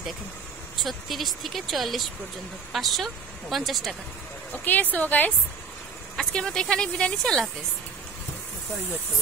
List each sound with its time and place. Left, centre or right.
0.8 s speech: centre
4.6 s a woman's voice: left
6.1 s speech: centre